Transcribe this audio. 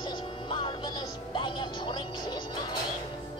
Marvelous bag of tricks is mine.